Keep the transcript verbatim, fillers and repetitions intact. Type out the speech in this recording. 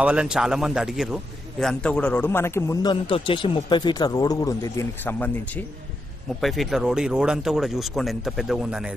కావాలని చాలా మంది అడిగిర్రు. ఇదంతా కూడా రోడ్డు. మనకి ముందు అంతా వచ్చేసి ముప్పై ఫీట్ల రోడ్డు కూడా ఉంది. దీనికి సంబంధించి ముప్పై ఫీట్ల రోడ్డు. ఈ రోడ్ అంతా కూడా చూసుకోండి ఎంత పెద్దగా ఉంది అనేది.